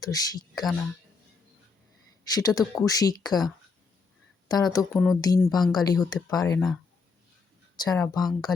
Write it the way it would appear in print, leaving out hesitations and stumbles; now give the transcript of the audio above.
তো শিক্ষা না, সেটা তো কুশিক্ষা। তারা তো কোনো দিন বাঙালি হতে পারে না। যারা বাঙালি।